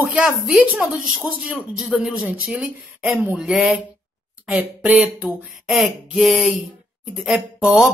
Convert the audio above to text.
Porque a vítima do discurso de Danilo Gentili é mulher, é preto, é gay, é pobre.